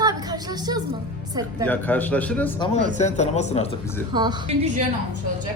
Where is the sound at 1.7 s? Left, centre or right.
Centre.